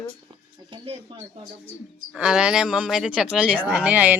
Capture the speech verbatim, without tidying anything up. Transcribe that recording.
అలానే మా అమ్మ అయితే చక్రాలు చేసిందండి. అవన్నీ.